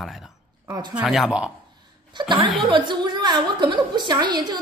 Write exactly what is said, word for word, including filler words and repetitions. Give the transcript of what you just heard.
来的，啊，传家宝。他当时跟我说值五十万，我根本都不相信这个。